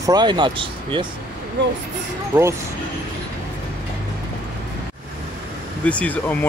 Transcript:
Fry nuts, yes? Roast. Roast. This is Umm.